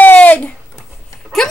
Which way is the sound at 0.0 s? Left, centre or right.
Left.